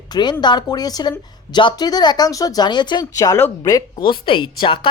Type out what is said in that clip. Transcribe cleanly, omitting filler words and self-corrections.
Train দাঁড় করিয়েছিলেন। যাত্রীদের একাংশ জানিয়েছেন, চালক ব্রেক কষতেই চাকা।